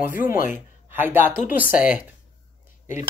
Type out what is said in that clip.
Viu, mãe? Vai dar tudo certo. Ele.